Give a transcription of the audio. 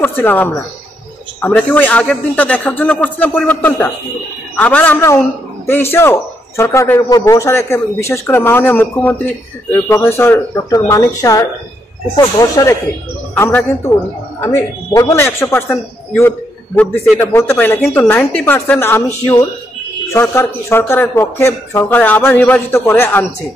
করছিলাম আমরা? আমরা কি ওই আগের দিনটা দেখার জন্য করছিলাম পরিবর্তনটা? আবার আমরা 23-এও সরকারের উপর ভরসা রেখে, বিশেষ করে মাননীয় মুখ্যমন্ত্রী প্রফেসর ডক্টর মানিক সাহার উপর ভরসা রেখে আমরা কিন্তু, আমি বলবো না 100% ইউথ ভোট দিছে, এটা বলতে পারি না, কিন্তু 90% আমি শিওর সরকারের পক্ষে, সরকার আবার নির্বাচিত করে আনছে।